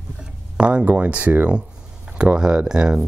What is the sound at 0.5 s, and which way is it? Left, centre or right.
Speech, right.